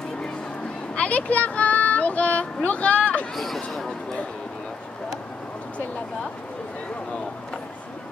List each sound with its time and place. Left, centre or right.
0.9 s speech: left
3.3 s speech: centre